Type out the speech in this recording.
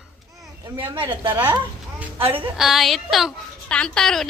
మీ అమ్మాయి ఇస్తారా అడుగు. ఇస్తాం, తంతారు.